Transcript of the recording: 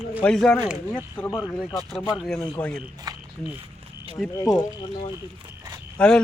പൈസാനെ നീ എത്ര ബർഗർ കഴിക്കും അത്ര ബർഗർ ഞാൻ നിനക്ക് വാങ്ങിത്തരും. ഇപ്പോ അല്ല.